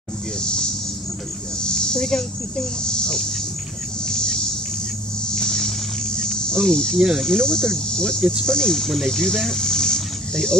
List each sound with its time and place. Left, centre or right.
0.4 s insect: left
1.6 s speech: left
4.1 s cricket: centre
5.4 s insect: centre
6.1 s cricket: left
7.9 s speech: centre
8.5 s cricket: centre
8.8 s speech: centre
9.1 s cricket: centre
9.5 s insect: centre